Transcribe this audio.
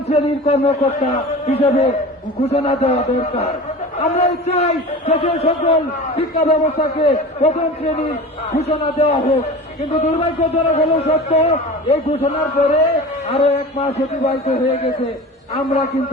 শ্রেণীর কর্মকর্তা হিসেবে ঘোষণা দেওয়া দরকার। আমরা চাই দেশের সকল শিক্ষা ব্যবস্থাকে প্রথম শ্রেণীর ঘোষণা দেওয়া হোক, কিন্তু দুর্ভাগ্যজনক হলেও সত্য, এই ঘোষণার পরে আরো এক মাস অতিবাহিত হয়ে গেছে, আমরা কিন্তু।